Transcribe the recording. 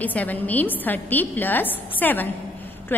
7 means 30 plus 7.